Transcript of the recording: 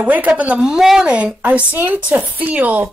I wake up in the morning, I seem to feel